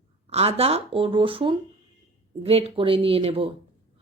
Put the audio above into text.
আদা ও রসুন গ্রেট করে নিয়ে নেব।